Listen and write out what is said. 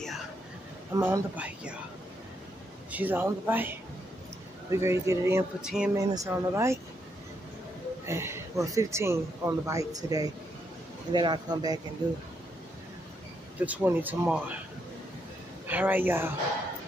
Yeah, I'm on the bike, y'all. She's on the bike. We ready to get it in for 10 minutes on the bike. Well, 15 on the bike today. And then I come back and do the 20 tomorrow. All right, y'all.